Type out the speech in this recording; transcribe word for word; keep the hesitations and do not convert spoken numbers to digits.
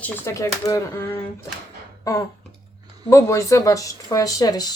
Tak jakby... Mm, o, Bubuś, zobacz, twoja sierść.